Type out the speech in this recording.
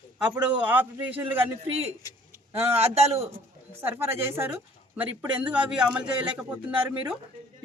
అప్పుడు ఆపరేషన్లు కానీ ఫ్రీ అద్దాలు సరఫరా చేశారు. మరి ఇప్పుడు ఎందుకు అవి అమలు చేయలేకపోతున్నారు మీరు?